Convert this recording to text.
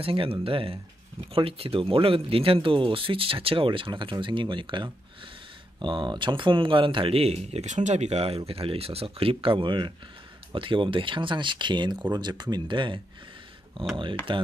생겼는데 퀄리티도 원래 닌텐도 스위치 자체가 원래 장난감처럼 생긴 거니까요. 정품과는 달리 이렇게 손잡이가 이렇게 달려 있어서 그립감을 어떻게 보면 더 향상시킨 그런 제품인데, 일단.